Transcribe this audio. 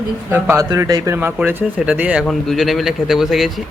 পাতুরি টাইপের মা করেছে, সেটা দিয়ে এখন দুজনে মিলে খেতে বসে গেছি।